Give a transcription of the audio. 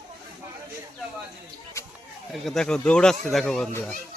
দেখো দৌড়াচ্ছে, দেখো বন্ধুরা।